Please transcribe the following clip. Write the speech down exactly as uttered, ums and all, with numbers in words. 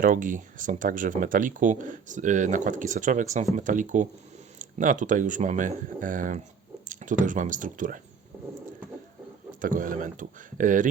Rogi są także w metaliku, nakładki soczewek są w metaliku. No a tutaj już mamy, tutaj już mamy strukturę tego elementu.